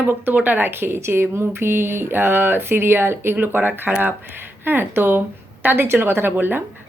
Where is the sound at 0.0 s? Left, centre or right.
Right.